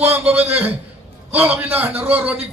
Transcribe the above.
Qo vece. Cola vina ena ruarua nikua.